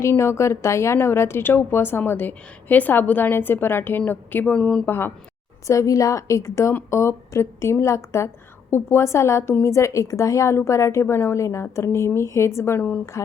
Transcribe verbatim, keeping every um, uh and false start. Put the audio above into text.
न करता या नवरात्रीच्या उपवासामध्ये हे साबुदाण्याचे पराठे नक्की बनवून पहा. चवीला एकदम अप्रतिम लागतात. उपवासाला तुम्ही जर एकदा हे आलू पराठे बनवले ना तर नेहमी हेच बनवून खा.